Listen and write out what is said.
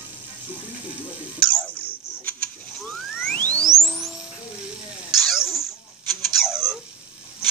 Suscríbete y llévate.